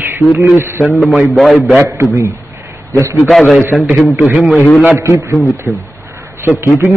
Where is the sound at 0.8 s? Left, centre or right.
Centre.